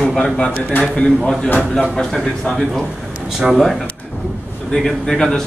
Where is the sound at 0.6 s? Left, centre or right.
Left.